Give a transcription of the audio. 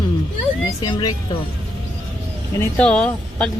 Museum Recto. Ganito, oh. Pag